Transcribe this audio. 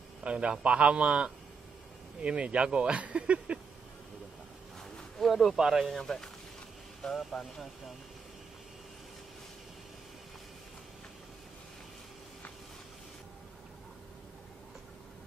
Kalau udah paham mah ini jago. Waduh, parahnya nyampe. Kepanasan.